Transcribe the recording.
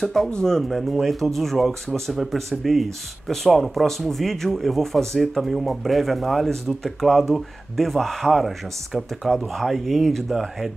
Você está usando, né? Não é em todos os jogos que você vai perceber isso. Pessoal, no próximo vídeo eu vou fazer também uma breve análise do teclado Devarajas, que é o teclado high-end da Red